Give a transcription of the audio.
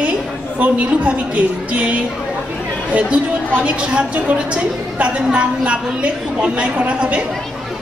ও নীলু ভাবিকে যে দুজন অনেক সাহায্য করেছেন, তাদের নাম না বললে খুব অন্যায় করা হবে।